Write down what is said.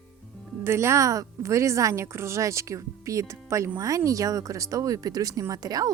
Для вирізання кружечків під пельмені я використовую підручний матеріал.